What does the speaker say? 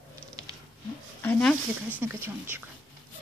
Она прекрасный котеночек.